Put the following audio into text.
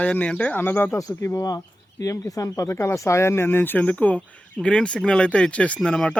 సాయాన్ని, అంటే అన్నదాత సుఖీభవ, పిఎం కిసాన్ పథకాల సాయాన్ని అందించేందుకు గ్రీన్ సిగ్నల్ అయితే ఇచ్చేసింది అనమాట.